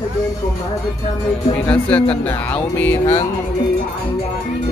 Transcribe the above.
มีทั้งเสื้อกันหนาวมีทั้ง